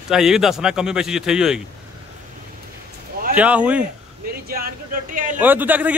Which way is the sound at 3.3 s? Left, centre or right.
Centre.